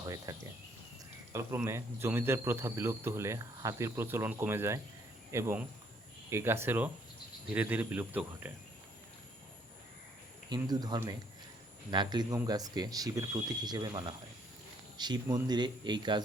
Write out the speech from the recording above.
হয়ে থাকে। কালক্রমে জমিদার প্রথা বিলুপ্ত হলে হাতির প্রচলন কমে যায় এবং এ গাছেরও ধীরে ধীরে বিলুপ্ত ঘটে। হিন্দু ধর্মে নাগলিঙ্গম গাছকে শিবের প্রতীক হিসেবে মানা হয়। শিব মন্দিরে এই গাছ।